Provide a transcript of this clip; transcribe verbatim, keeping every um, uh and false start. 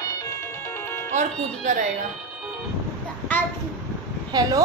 और कूदता रहेगा। हेलो।